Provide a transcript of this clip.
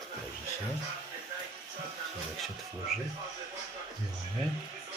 Tworzy się. Środek się tworzy. No.